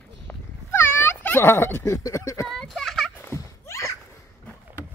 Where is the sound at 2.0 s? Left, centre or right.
Left.